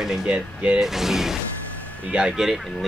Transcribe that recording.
And get it and leave. You got to get it and leave.